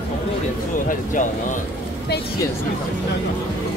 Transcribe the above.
从6点出开始叫，然后7点15上车。